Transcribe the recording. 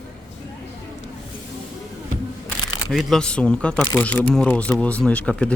Від Ласунка також морозиво знижка.